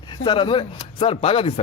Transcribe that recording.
Sir, அது மாதிரி sir பார்க்காதீங்க சார்.